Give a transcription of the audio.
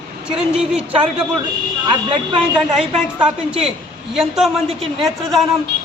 Chiranjeevi charitable blood bank and eye bank స్థాపించి ఎంతో మందికి నేత్రదానం.